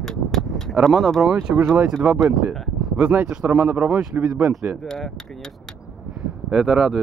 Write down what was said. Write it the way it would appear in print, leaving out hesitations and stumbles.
Роману Абрамовичу вы желаете два Бентли. Да. Вы знаете, что Роман Абрамович любит Бентли? Да, конечно. Это радует.